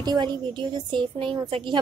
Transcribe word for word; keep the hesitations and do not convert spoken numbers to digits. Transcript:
वाली वीडियो जो सेव नहीं हो सकी।